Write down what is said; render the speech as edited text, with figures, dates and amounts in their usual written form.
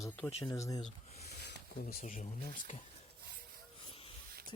Заточене знизу. Колесо жигульовське. Це